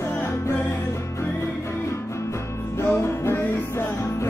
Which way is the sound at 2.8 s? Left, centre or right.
Left.